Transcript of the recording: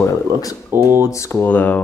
It looks old school though.